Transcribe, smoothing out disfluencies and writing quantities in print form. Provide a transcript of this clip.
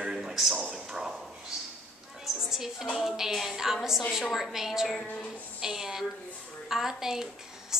In like solving problems. That's it. Tiffany, and I'm a social work major, and I think